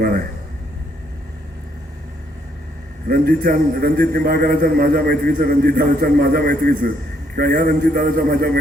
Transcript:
आहे. रणजित निंबाळकराच्या आणि माझ्या मैत्रीचं, रणजित दादाच्या आणि माझ्या मैत्रीचं किंवा या रणजित दादाच्या माझ्या.